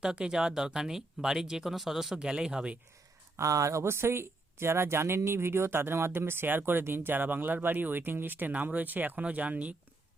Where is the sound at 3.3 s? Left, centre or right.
Right.